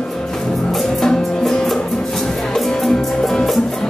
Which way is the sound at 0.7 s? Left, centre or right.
Centre.